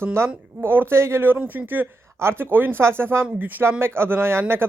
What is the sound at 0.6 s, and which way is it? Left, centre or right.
Speech, right.